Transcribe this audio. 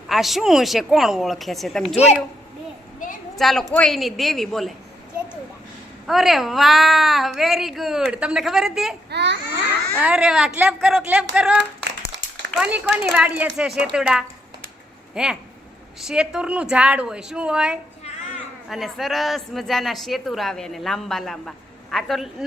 આ શું હશે? કોણ ઓળખે છે? તમે જોયું? ચાલો, કોઈ ની દેવી બોલે. અરે વાહ, વેરી ગુડ. તમને ખબર હતી? અરે વાહ, ક્લેપ કરો, ક્લેપ કરો. કોની કોની વાડીએ છે શેતુડા? હે, શેતુરનું ઝાડ હોય. શું હોય? અને સરસ મજાના શેતુર આવે અને લાંબા લાંબા. આ તો.